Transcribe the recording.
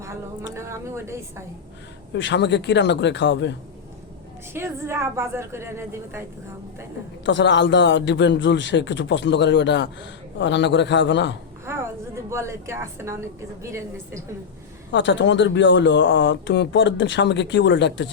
ভালো, মানে আমি ওইটাই চাই। স্বামীকে কি রান্না করে খাওয়াবে? সে যা বাজার করে এনে দিবে তাই তো খাবো, তাই না? তাছাড়া আলাদা ডিপেন্ড রুল, সে কিছু পছন্দ করে ওটা রান্না করে খাওয়াবে না? হ্যাঁ, যদি বলে কে আছে না অনেক কিছু বিরিয়ানি আছে। আচ্ছা, তোমাদের বিয়ে হলো, তুমি পরের দিন স্বামীকে কি বলে ডাকতে?